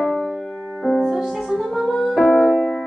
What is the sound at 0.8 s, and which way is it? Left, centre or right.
Music, centre.